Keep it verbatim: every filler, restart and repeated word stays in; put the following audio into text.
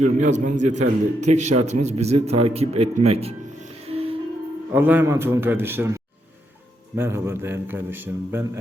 Yazmanız yeterli. Tek şartımız bizi takip etmek. Allah'a emanet olun kardeşlerim. Merhaba değerli kardeşlerim. Ben